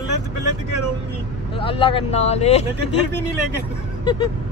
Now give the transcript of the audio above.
बिलत बिलत के रहूंगी। अल्लाह का नाम ले। लेकिन फिर भी नहीं लेंगे।